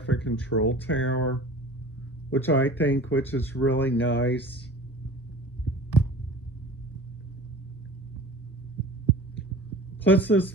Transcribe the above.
Control tower, which I think, which is really nice. Plus this